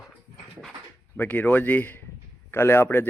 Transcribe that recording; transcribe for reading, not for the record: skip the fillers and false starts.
બાકી રોજી કાલે આપણે.